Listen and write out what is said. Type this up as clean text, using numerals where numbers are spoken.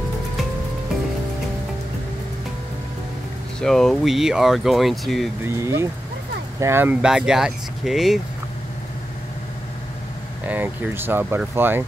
So we are going to the Tambagat Cave. And Kira just saw a butterfly.